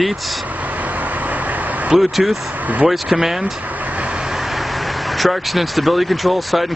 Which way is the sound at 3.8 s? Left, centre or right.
Right.